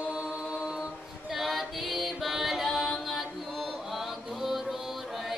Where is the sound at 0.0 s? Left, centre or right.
Centre.